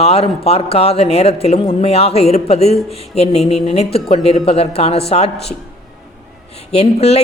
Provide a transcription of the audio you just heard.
யாரும் பார்க்காத நேரத்திலும் உண்மையாக இருப்பது என்னை நீ நினைத்து கொண்டிருப்பதற்கான சாட்சி. என் பிள்ளை.